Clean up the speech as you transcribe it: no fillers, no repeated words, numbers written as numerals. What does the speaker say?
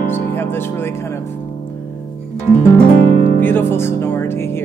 So you have this really kind of beautiful sonority here.